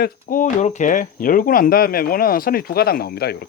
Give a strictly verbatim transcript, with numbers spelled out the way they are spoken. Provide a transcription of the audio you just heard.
그리고 요렇게 열고 난 다음에 보면 선이 두 가닥 나옵니다. 요렇게.